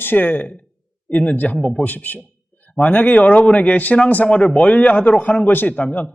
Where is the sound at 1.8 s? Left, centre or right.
Left.